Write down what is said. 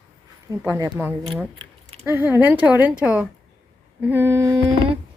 ลุงปอนแอบมองอยู่ตรงนู้น เล่นโชว์เล่นโชว์ อือหือ